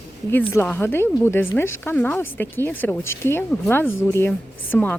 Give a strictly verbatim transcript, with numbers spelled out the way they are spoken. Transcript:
Від Злагоди буде знижка на ось такі сирочки в глазурі. Смак.